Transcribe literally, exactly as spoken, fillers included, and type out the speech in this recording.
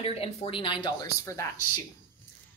hundred forty-nine dollars for that shoe.